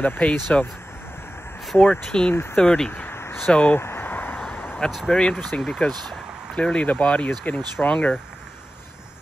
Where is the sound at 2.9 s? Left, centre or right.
Left.